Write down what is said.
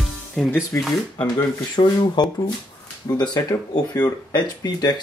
In this video, I'm going to show you how to do the setup of your HP